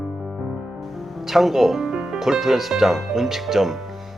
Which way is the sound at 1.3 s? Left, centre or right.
Centre.